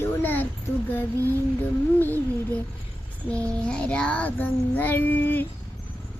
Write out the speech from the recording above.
ഉണർത്തുക വീണ്ടും ഇവിടെ സ്നേഹരാഗങ്ങൾ.